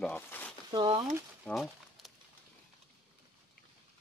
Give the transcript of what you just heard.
ดอก สอง เอา